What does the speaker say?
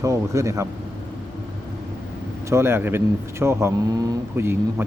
โชว์เมื่อคืนนี่ครับ โชว์แรกจะเป็นโชว์ของผู้หญิงหัว